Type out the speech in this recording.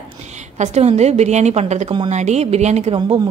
first வந்து பிரியாணி பண்ணுறதுக்கு முன்னாடி பிரியாணிக்கு ரொம்ப